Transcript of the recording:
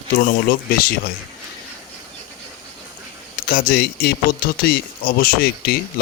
তুলনামূলক বেশি হয়। কাজেই এই পদ্ধতি অবশ্যই একটি।